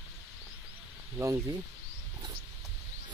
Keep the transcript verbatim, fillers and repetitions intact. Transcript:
Longji.